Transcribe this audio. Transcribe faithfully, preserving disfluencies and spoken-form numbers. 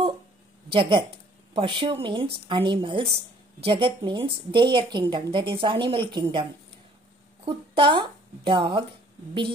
Jagat. Pashu means animals, Jagat means their kingdom, that is animal kingdom. Kutta, dog.